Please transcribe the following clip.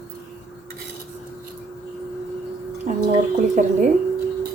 அங்கே ஒரு குழிக்கரண்டி.